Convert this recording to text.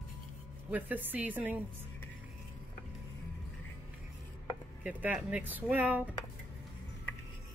With the seasonings. Get that mixed well.